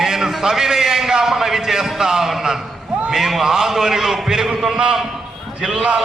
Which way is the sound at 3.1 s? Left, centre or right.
Centre.